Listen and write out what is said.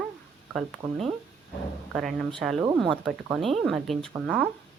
కలుపుకుని ఒక 2 నిమిషాలు మూత పెట్టుకొని మగ్గించుకుందాం.